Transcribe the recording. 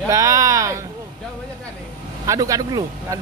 Nah. Aduk-aduk dulu.